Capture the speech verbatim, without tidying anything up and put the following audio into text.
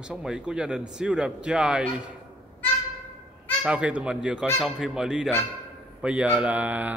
Sống Mỹ của gia đình siêu đẹp trai. Sau khi tụi mình vừa coi xong phim Alita, bây giờ là.